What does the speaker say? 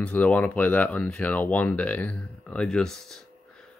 So I want to play that on the channel one day. I just